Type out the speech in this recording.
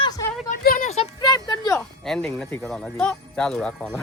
Share કરજો અને subscribe કરજો. એન્ડિંગ નથી કરવાનું હજી, ચાલુ રાખવાનું.